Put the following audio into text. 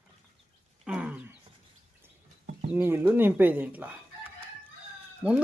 నీళ్లు నింపేది దీంట్లో. ముందు.